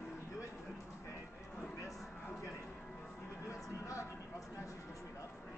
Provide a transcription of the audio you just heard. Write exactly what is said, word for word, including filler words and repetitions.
Do it, okay, like this, you get it. You would do it so you know like in the up smash you go straight up.